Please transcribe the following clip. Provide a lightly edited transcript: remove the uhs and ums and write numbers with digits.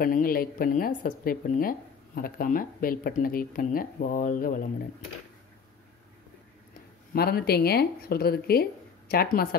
பண்ணுங்கள், லைக் பண்ணுங்கள், சப்ஸ்கிரைப் பண்ணுங்கள். மறக்காமல் பெல் பட்டனை கிளிக் பண்ணுங்கள். வாழ்க வளமுடன். மறந்துட்டேங்க சொல்கிறதுக்கு, சாட் மசாலா.